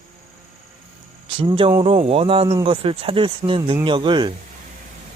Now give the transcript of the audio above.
진정으로 원하는 것을 찾을 수 있는 능력을.